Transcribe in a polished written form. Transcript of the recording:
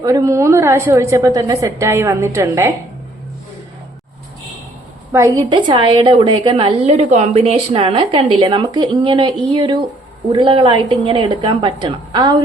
ഒരു 3 പ്രാവശ്യം ഒഴിച്ചപ്പോൾ തന്നെ സെറ്റായി വന്നിട്ടുണ്ടേ. വൈകിട്ട് ചായയുടെ കൂടെയൊക്കെ നല്ലൊരു കോമ്പിനേഷനാണ്. കണ്ടില്ലേ, നമുക്ക് ഇങ്ങനെ ഈ ഒരു ഉരുളകളായിട്ട് ഇങ്ങനെ എടുക്കാൻ പറ്റണം. ആ ഒരു